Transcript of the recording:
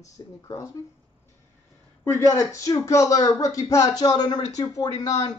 Sidney Crosby. We've got a two-color rookie patch auto number 249.